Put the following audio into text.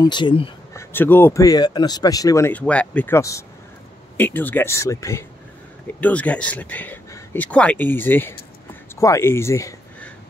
To go up here, and especially when it's wet, because it does get slippy. It does get slippy. It's quite easy. It's quite easy.